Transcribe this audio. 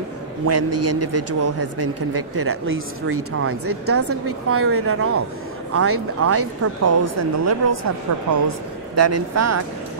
When the individual has been convicted at least 3 times. It doesn't require it at all. I've proposed, and the Liberals have proposed, that in fact